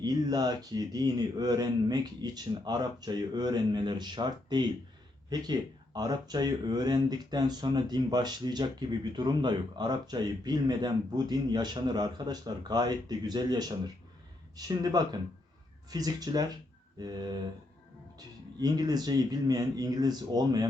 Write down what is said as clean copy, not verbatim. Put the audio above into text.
İllaki dini öğrenmek için Arapçayı öğrenmeleri şart değil. Peki Arapçayı öğrendikten sonra din başlayacak gibi bir durum da yok. Arapçayı bilmeden bu din yaşanır arkadaşlar. Gayet de güzel yaşanır. Şimdi bakın, fizikçiler İngilizceyi bilmeyen, İngiliz olmayan